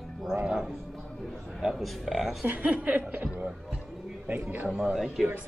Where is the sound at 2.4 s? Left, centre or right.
Right.